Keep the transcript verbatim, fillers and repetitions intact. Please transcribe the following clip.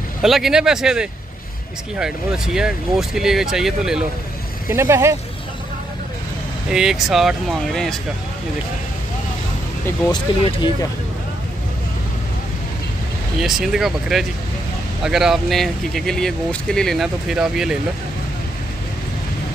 अल्लाह कितने पैसे दे? इसकी हाइट बहुत अच्छी है, गोश्त के लिए चाहिए तो ले लो। कितने पैसे? एक साठ मांग रहे हैं इसका। ये देखिए, ये गोश्त के लिए ठीक है। ये सिंध का बकरा है जी। अगर आपने अकीके के लिए गोश्त के लिए लेना तो फिर आप ये ले लो।